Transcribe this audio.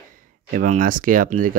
এবং আজকে আপনাদের।